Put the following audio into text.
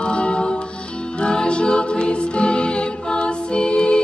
Un jour triste et passé.